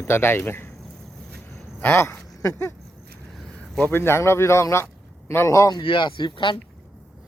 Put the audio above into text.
จะได้ไหม อ้าว ว่าเป็นอย่างเนาะพี่น้องเนาะมาลองเหยื่อ10คัน